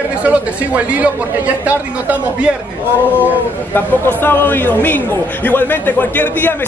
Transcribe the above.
Solo te sigo el hilo porque ya es tarde y no estamos viernes. Oh, tampoco sábado ni domingo. Igualmente cualquier día me